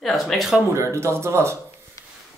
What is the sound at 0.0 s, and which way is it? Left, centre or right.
Speech, centre.